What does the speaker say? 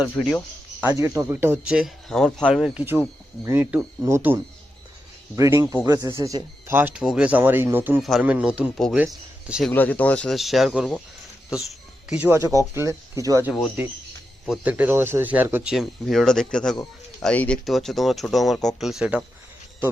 Video. আজকের টপিকটা হচ্ছে আমার ফার্মের কিছু নতুন ব্রিডিং প্রোগ্রেস এসেছে, ফার্স্ট প্রোগ্রেস আমার এই নতুন ফার্মের নতুন প্রোগ্রেস। তো সেগুলো আজকে তোমাদের সাথে শেয়ার করব। তো কিছু আছে ককটেলের, কিছু আছে বদ্যির, প্রত্যেকটাই তোমাদের সাথে শেয়ার করছি আমি, ভিডিওটা দেখতে থাকো। আর এই দেখতে পাচ্ছ তোমরা ছোটো আমার cocktail set up. তো।